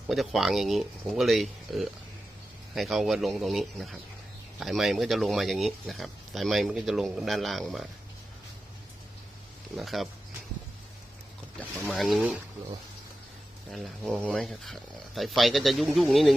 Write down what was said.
ก็จะขวางอย่างนี้ ผมก็เลย ให้เขาว่าลงตรงนี้นะครับ สายไม้มันก็จะลงมาอย่างนี้นะครับ สายไม้มันก็จะลงด้านล่างมานะครับ ก็จะประมาณนี้เนาะ ด้านหลังลงไหม สายไฟก็จะยุ่งๆนิดนึง